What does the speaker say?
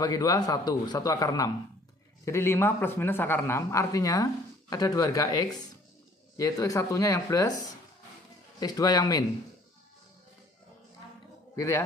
Bagi 2, 1, 1 akar 6. Jadi 5 plus minus akar 6, artinya ada dua harga X, yaitu X1-nya yang plus, X2 yang min. Gitu ya.